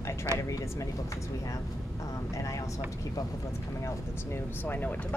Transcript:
I try to read as many books as we have, and I also have to keep up with what's coming out that's new, so I know what to buy.